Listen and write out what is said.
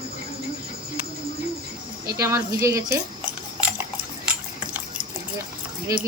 এটা আমার ভিজে গেছে গ্রেভি।